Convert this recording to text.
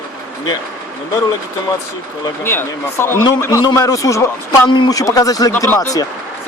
Nie. Numeru legitymacji kolega nie ma. Samą Numeru służby. Pan mi musi pokazać legitymację.